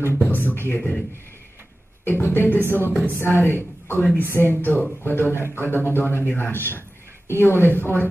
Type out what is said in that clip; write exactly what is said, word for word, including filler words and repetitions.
Non posso chiedere. E potete solo pensare come mi sento quando, quando Madonna mi lascia. Io ho le forze.